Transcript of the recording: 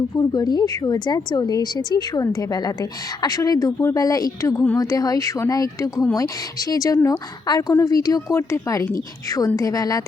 দুপুর গড়িয়ে সোজা চলে এসেছি সন্ধেবেলাতে। আসলে দুপুরবেলা একটু ঘুমোতে হয়, সোনা একটু ঘুমোয়, সেই জন্য আর কোনো ভিডিও করতে পারিনি। সন্ধেবেলাতে।